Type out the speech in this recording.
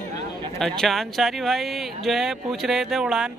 अच्छा, अंसारी भाई जो है पूछ रहे थे उड़ान।